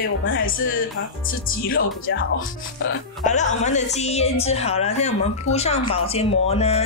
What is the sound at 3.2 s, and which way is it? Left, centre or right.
Speech, centre.